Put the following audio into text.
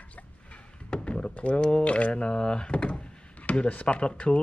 For the coil and use the spark plug tool.